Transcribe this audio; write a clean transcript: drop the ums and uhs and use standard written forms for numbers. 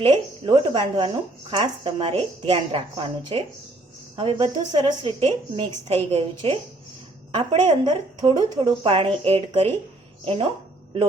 એટલે લોટ બાંધવાનું ખાસ તમારે ધ્યાન રાખવાનું છે. હવે બધું સરસ રીતે મિક્સ થઈ ગયું છે. આપણે અંદર થોડું થોડું પાણી એડ કરી એનો લોટ.